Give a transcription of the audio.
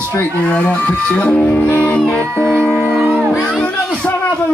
Straighten you right out and fix you up. We're gonna do another song off of